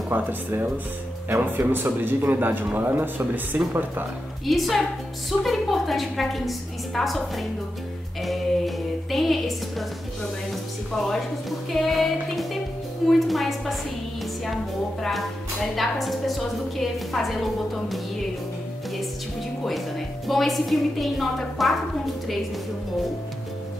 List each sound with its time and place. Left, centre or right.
0.1 s a man's voice: right
1.7 s a man's voice: right
4.5 s a woman's voice: centre
15.0 s a woman's voice: centre
20.2 s a woman's voice: centre